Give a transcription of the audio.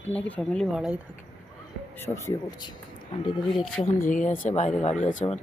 নাকি ফ্যামিলি ভাড়াই থাকে, সব শুয়ে পড়ছে। আন্টিদেরই দেখছি এখন জেগে আছে, বাইরে গাড়ি আছে। আমার।